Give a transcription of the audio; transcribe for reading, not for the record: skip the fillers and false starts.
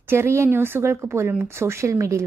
ചെറിയ ന്യൂസുകൾക്ക് പോലും സോഷ്യൽ മീഡിയയിൽ.